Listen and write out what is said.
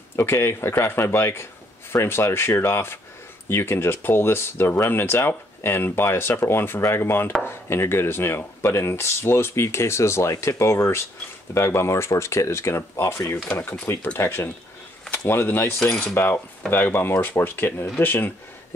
Okay, I crashed my bike, frame slider sheared off. You can just pull the remnants out and buy a separate one from Vagabond and you're good as new. But in slow speed cases like tipovers, the Vagabond Motorsports kit is going to offer you kind of complete protection. One of the nice things about the Vagabond Motorsports kit in addition